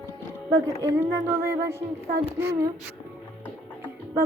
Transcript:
Bakın elimden dolayı ben şimdi sabitleyemiyorum. Bak.